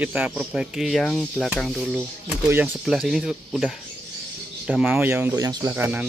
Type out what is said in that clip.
Kita perbaiki yang belakang dulu. Untuk yang sebelah sini udah mau ya, untuk yang sebelah kanan.